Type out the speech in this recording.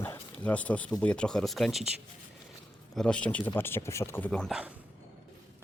Zaraz to spróbuję trochę rozkręcić, rozciąć i zobaczyć, jak to w środku wygląda.